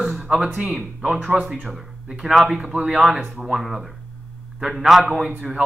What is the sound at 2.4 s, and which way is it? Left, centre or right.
A man's voice, centre.